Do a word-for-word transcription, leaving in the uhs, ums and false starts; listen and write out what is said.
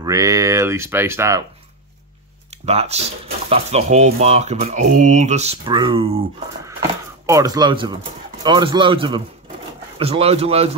Really spaced out. That's, that's the hallmark of an older sprue. Oh, there's loads of them. Oh, there's loads of them. There's loads and loads.